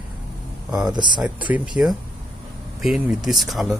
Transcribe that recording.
The side trim here, paint with this color.